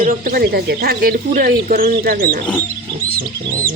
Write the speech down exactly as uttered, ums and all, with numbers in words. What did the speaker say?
রক্ত পানি থাকে থাকে, এটা পুরো ই করণ লাগে না। আচ্ছা।